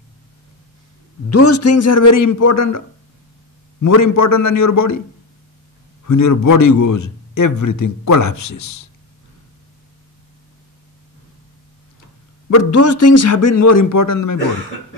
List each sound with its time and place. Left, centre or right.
1.3 s a man's voice: left
3.8 s a man's voice: left
6.0 s a man's voice: left
12.4 s a man's voice: left